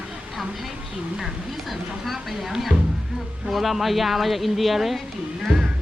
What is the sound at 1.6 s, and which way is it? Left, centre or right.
Speech, centre.